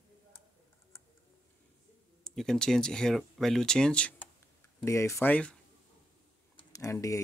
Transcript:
You can change here value change, DI5 and DI